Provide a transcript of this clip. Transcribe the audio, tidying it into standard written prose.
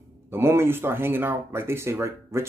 The moment you start hanging out, like they say, right, rich.